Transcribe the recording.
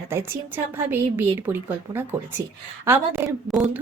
তাই ছিমছামভাবেই বিয়ের পরিকল্পনা করেছি। আমাদের বন্ধু।